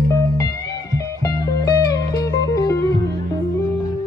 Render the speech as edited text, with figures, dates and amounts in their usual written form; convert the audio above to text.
(no speech)